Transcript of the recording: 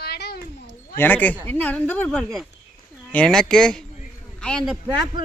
எனக்கு என்ன ரெண்டு பேர் பாருங்க. எனக்கு அந்த பேப்பர்.